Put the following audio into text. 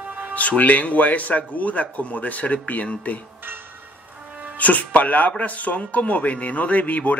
Su lengua es aguda como de serpiente. Sus palabras son como veneno de víbora.